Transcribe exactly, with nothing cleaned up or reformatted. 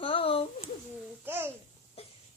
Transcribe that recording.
Home. Okay.